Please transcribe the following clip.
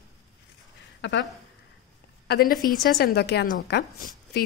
അപ്പം അതിന്റെ ഫീച്ചേഴ്സ് എന്തൊക്കെയാണെന്ന് നോക്കാം.